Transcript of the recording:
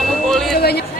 Ngumpulin.